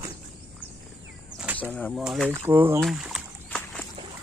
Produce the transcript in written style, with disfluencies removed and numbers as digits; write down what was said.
Assalamualaikum.